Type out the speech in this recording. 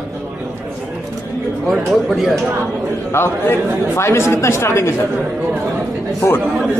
और बहुत बढ़िया है। आप 5 में से कितना स्टार देंगे सर? 4।